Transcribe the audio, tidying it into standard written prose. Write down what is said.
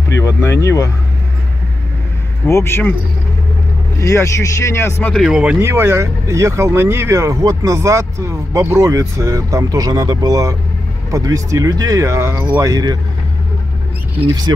Приводная Нива. В общем, и ощущение, смотри, Вова, Нива, я ехал на Ниве год назад в Бобровице, там тоже надо было подвести людей, а в лагере не все